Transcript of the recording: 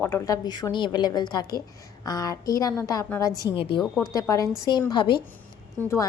পটলটা ভীষণই অ্যাভেলেবেল থাকে। আর এই রান্নাটা আপনারা ঝিঙে দিয়েও করতে পারেন সেমভাবে, কিন্তু।